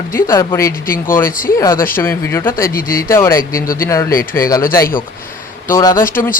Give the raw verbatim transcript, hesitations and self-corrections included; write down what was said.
দিয়ে তারপরে এডিটিং করেছি রাধাষ্টমীর ভিডিওটা, তাই দিতে দিতে আবার একদিন দুদিন আরও লেট হয়ে গেল। যাই হোক, তো রাধাষ্টমী।